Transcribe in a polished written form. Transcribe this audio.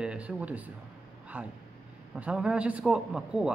そういうことですよ。はい。サンフランシスコ、講和。